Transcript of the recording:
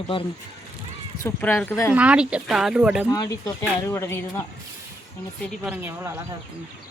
பாருங்க, சூப்பராக இருக்குதா? மாடி தோட்டம் அறுவடை. மாடி தோட்டம் அறுவடை இதுதான். எங்கள் செடி பாருங்கள் எவ்வளோ அழகாக இருக்குங்க.